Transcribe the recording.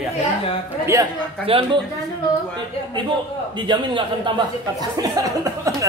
Iya, silakan Bu. Ibu dijamin nggak akan tambah.